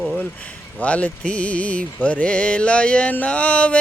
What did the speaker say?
વાલથી ભરેલા એના.